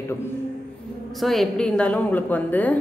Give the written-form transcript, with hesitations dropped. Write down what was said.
2. So எப்படி இருந்தாலும் உங்களுக்கு வந்து